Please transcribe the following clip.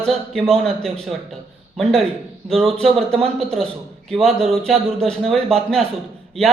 किंबहुना अत्यावश्यक वाटतं. मंडळी, दररोजचं वर्तमानपत्र असो किंवा दररोजच्या दूरदर्शनावरील बातम्या असोत, या.